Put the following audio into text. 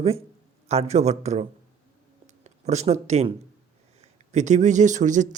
হবে আর্যভট্ট। প্রশ্ন 3, পৃথিবী যে সূর্যের